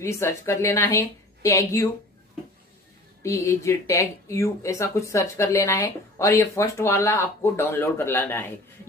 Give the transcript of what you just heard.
Search कर लेना है TagU, TAG tag you, ऐसा कुछ सर्च कर लेना है और ये फर्स्ट वाला आपको डाउनलोड कर लेना है।